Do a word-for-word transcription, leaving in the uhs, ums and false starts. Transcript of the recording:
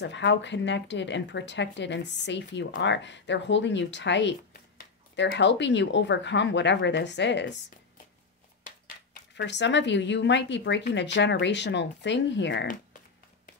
Of how connected and protected and safe you are. They're holding you tight. They're helping you overcome whatever this is. For some of you, you might be breaking a generational thing here.